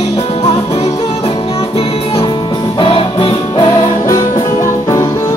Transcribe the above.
Hatiku bernyanyi, happy, happy. Hatiku.